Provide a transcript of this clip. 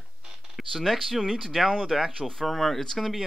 So next you'll need to download the actual firmware. It's going to be